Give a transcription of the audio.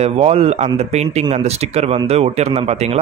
வால் அந்த பெயிண்டிங் அந்த ஸ்டிக்கர் வந்து ஒட்டியிருந்தேன் பார்த்தீங்களா.